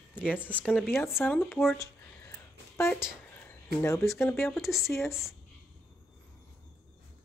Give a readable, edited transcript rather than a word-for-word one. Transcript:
Yes, it's going to be outside on the porch, but nobody's going to be able to see us.